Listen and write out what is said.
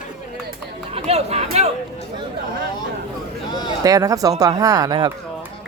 แต้มนะครับ2-5นะครับ